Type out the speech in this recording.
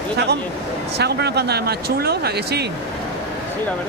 Se ha comprado unos pantalones más chulos, ¿a que sí? Sí, la verdad.